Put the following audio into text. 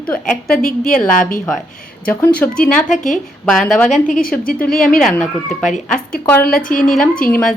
একটা দিক দিয়ে লাভই হয়, যখন সবজি না থাকে বারান্দা বাগান থেকে সবজি তুলেই আমি রান্না করতে পারি। আজকে করলা ছিঁড়ে নিলাম, চিংড়ি মাছ।